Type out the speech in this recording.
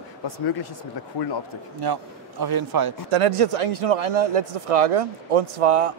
Was möglich ist mit einer coolen Optik. Ja, auf jeden Fall. Dann hätte ich jetzt eigentlich nur noch eine letzte Frage und zwar,